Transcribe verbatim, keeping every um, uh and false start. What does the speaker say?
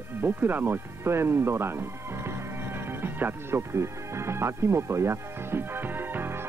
僕らのヒットエンドラン。脚色秋元康。